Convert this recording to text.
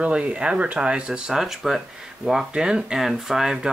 Really advertised as such, but walked in and $5.